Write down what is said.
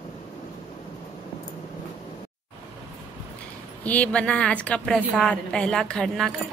ये बना है आज का प्रसाद, पहला खरना का।